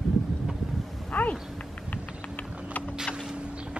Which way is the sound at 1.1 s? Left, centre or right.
Left.